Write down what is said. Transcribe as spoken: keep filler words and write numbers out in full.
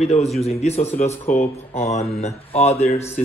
Videos using this oscilloscope on other systems.